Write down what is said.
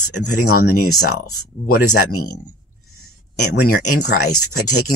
and putting on the new self. What does that mean? And when you're in Christ, by taking